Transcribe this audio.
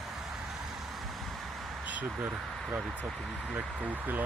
Szyber prawie całkowicie lekko uchylony.